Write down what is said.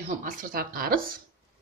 عصره تاع القارص.